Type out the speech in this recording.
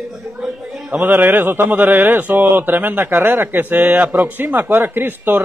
Estamos de regreso, estamos de regreso. Tremenda carrera que se aproxima. Cuadra Cristo.